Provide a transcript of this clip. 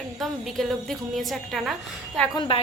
একদম বিকেল অবধি ঘুমিয়েছে একটানা। তো এখন।